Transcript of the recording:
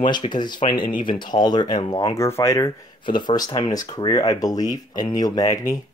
Because he's fighting an even taller and longer fighter for the first time in his career, I believe, in Neil Magny.